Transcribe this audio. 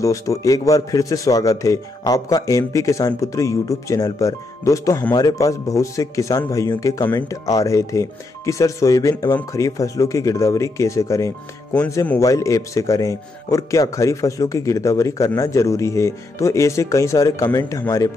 दोस्तों, एक बार फिर से स्वागत है आपका एमपी किसान पुत्र यूट्यूब चैनल पर। दोस्तों, हमारे पास बहुत से किसान भाइयों के कमेंट आ रहे थे कि सर सोयाबीन एवं खरीफ फसलों की गिरदावरी कैसे करें, कौन से मोबाइल ऐप से करें और क्या खरीफ फसलों की गिरदावरी करना जरूरी है। तो ऐसे कई सारे कमेंट हमारे।